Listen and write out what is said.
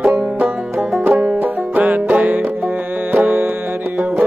My daddy.